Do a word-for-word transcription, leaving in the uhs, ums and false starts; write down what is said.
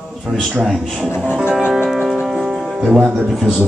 It's very strange. They weren't there because of